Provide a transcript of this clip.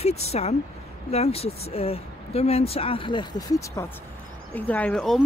Fiets staan langs het door mensen aangelegde fietspad. Ik draai weer om.